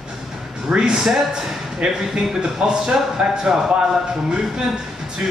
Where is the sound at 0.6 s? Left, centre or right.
Right.